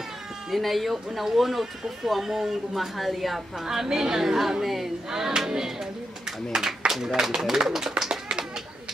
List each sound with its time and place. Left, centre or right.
0.5 s speech: centre
3.6 s a woman's voice: centre
6.9 s a woman's voice: centre
8.0 s tap: centre